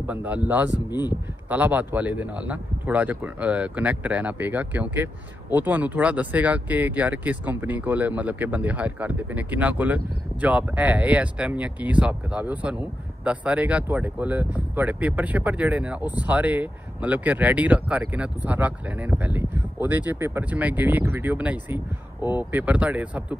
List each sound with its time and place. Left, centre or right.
0.0 s speech: centre
0.7 s speech: centre
1.5 s speech: centre